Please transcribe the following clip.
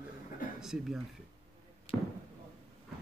ses bienfaits.